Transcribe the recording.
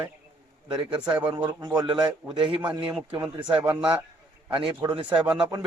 दरेकर साहेबांबरोबर पण बोललेलो आहे. उद्याही माननीय मुख्यमंत्री साहेबांना आणि फडणवीस साहेबांना पण.